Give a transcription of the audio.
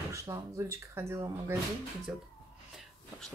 Пришла. Зулечка ходила в магазин, идет. Пошла.